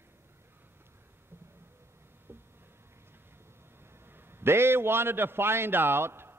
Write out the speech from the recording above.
They wanted to find out